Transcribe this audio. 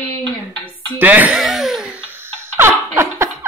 And my ceiling.